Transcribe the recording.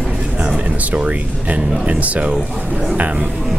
in the story, and so.